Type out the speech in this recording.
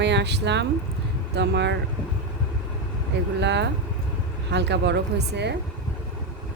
আসলাম, তো আমার এগুলা হালকা বরফ হয়েছে।